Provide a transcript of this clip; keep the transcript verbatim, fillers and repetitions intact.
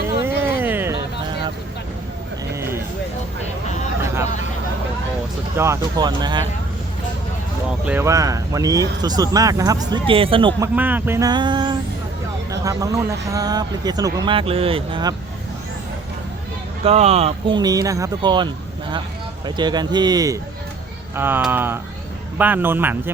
นะครับ นี่ นะครับโอ้โหสุดยอดทุกคนนะฮะ บอกเลยว่าวันนี้สุดๆมากนะครับลิเกสนุกมากๆเลยนะ นะครับน้องนุ่นนะครับลิเกสนุกมากๆเลยนะครับ ก็พรุ่งนี้นะครับทุกคนนะครับ ไปเจอกันที่ อ่า บ้านโนนหมันใช่ไหม